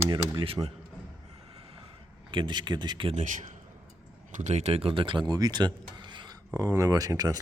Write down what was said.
Nie robiliśmy kiedyś, kiedyś, kiedyś tutaj tego dekla głowicy. One właśnie często.